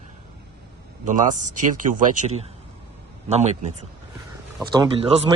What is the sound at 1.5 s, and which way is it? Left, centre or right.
Speech, right.